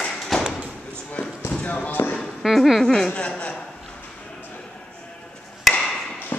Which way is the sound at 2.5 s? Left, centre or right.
Centre.